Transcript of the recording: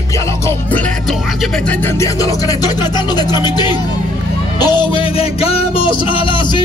Límpialo completo. ¿Alguien me está entendiendo lo que le estoy tratando de transmitir? Obedezcamos a las